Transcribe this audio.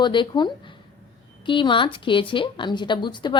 দেখুন কি মাছ খেয়েছে, আমি সেটা বুঝতে।